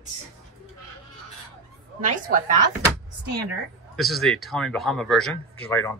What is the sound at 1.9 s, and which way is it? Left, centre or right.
Speech, right.